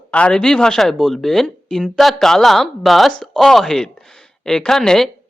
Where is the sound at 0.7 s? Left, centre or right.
Centre.